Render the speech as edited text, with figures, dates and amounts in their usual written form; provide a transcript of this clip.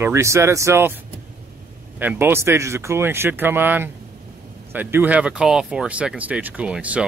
It'll reset itself, and both stages of cooling should come on. I do have a call for second stage cooling, so.